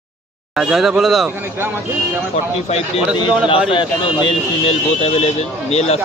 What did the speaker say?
জয়দা বলে দাও। 45 days age, Lhasa Apso, male female both available. Male.